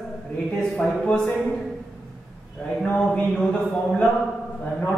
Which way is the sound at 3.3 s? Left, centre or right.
Centre.